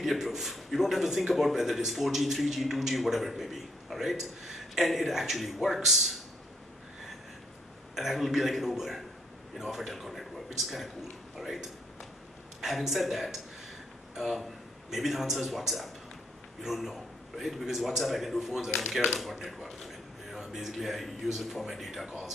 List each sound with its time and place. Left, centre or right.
0.0 s a man's voice: centre
7.9 s a man's voice: centre
11.3 s a sound: centre
12.6 s a man's voice: centre
19.4 s a sound: centre
20.7 s a man's voice: centre